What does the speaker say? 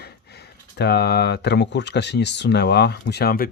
Ta termokurczka się nie zsunęła. Musiałem